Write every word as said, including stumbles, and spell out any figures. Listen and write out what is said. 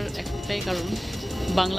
একটাই কারণ, বাংলা।